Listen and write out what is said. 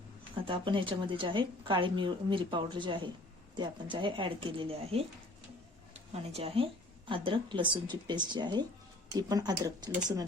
आता आपण ह्याच्यामध्ये जे आहे काळी मिरी पावडर जे आहे ते आपण जे आहे ॲड केलेले आहे आणि जे आहे अद्रक लसूणची पेस्ट जी आहे ती पण अद्रक लसूण.